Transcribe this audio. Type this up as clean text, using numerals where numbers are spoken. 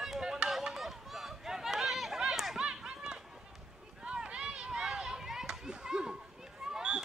One more, one more.